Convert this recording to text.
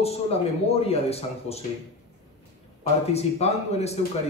La memoria de San José, participando en esta Eucaristía.